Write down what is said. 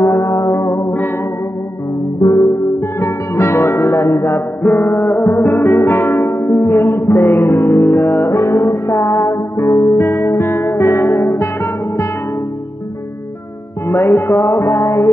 Một lần gặp gỡ nhưng tình ngỡ xa xưa, mây có bay.